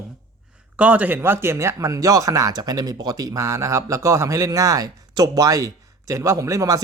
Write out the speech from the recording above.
ก็จะเห็นว่าเกมนี้มันย่อขนาดจาก Pandemic ปกติมานะครับ แล้วก็ทำให้เล่นง่าย จบไว จะเห็นว่าผมเล่นประมาณ